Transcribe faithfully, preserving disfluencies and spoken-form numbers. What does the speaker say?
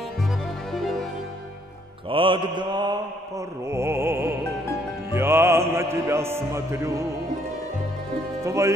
Когда порой я на тебя смотрю, в твои